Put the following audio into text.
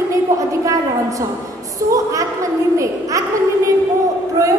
निर्णयको अधिकार रहन्छ। सो आत्मनिर्णयको प्रयोग।